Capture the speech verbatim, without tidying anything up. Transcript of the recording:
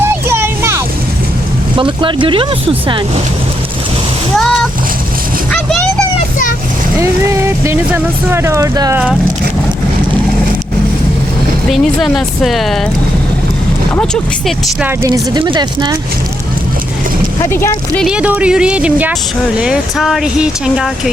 Görmez. Balıklar görüyor musun sen? Yok. Aa, deniz anası. Evet, deniz anası var orada. Deniz anası. Ama çok pis etmişler denizi, değil mi Defne? Hadi gel Kuleli'ye doğru yürüyelim, gel. Şöyle tarihi Çengelköy.